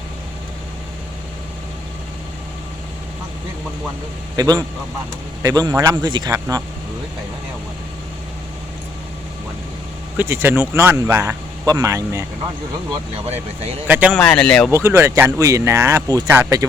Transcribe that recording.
ฟังเพลงม่วนๆเด้อ ไปเบิ่ง อ้อมบ้าน ไปเบิ่งหมอลำคือสิคักเนาะ เอ้ยไปมาแล้วม่วนม่วน คือสิสนุกนอนว่าความหมายแหม ไปนอนอยู่เทิงรถแล้วบ่ได้ไปไสเลย ก็จังว่านั่นแหล้วบ่คือรถอาจารย์อุ้ยนะ ปูสาดไปจะ